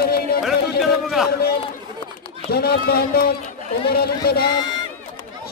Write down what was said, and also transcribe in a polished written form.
জনাব মোহাম্মদ ওমর আলী প্রধান।